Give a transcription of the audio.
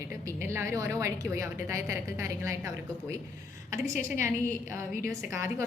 പിന്നെ എല്ലാവരും ഓരോ വഴിക്ക് പോയി, അവരുടേതായ തിരക്ക് കാര്യങ്ങളായിട്ട് അവരൊക്കെ പോയി. അതിനുശേഷം ഞാൻ ഈ വീഡിയോസൊക്കെ ആദ്യം.